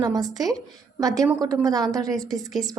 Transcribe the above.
ನಮಸ್ತೆ. ಮಧ್ಯಮ ಕುಟುಂಬದ ಆಂಧ್ರ ರೆಸಿಪೀಸ್ಗೆ.